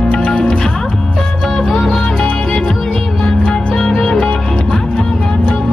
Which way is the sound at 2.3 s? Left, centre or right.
Left.